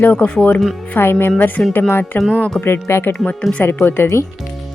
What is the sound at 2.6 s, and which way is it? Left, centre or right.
Speech, left.